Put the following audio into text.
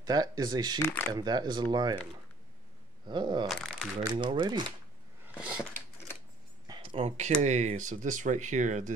That is a sheep and that is a lion. Ah, I'm learning already. Okay, so this right here,